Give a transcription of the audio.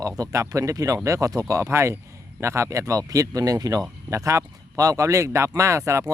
ออกตัวกลับเพิ่นได้อพี่น้องเด้อขอโทษขออภัยนะครับแอดเว้าผิดเบอร์หนึ่งพี่น้องนะครับพร้อมกับเลขดับมากสำหรับ